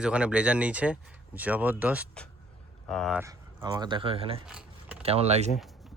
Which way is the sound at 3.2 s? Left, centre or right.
Centre.